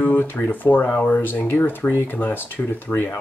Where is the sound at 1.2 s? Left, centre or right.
Left.